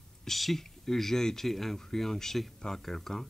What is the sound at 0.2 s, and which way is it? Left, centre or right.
Speech, centre.